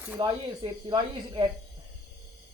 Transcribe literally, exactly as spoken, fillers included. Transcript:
สี่ร้อยยี่สิบ สี่ร้อยยี่สิบเอ็ด